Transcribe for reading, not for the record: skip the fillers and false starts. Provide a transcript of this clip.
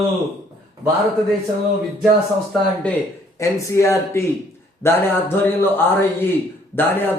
భారతదేశంలో విద్యా సంస్థ అంటే ఎన్సిఆర్టి, దాని ఆధ్వర్యంలో ఆర్ఐఈ, దాని.